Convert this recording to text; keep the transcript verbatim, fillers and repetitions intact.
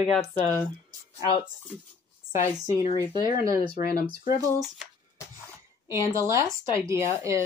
We got the outside scenery there, and then there's random scribbles. And the last idea is